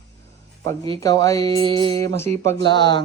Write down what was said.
Pag ikaw ay masipag lang.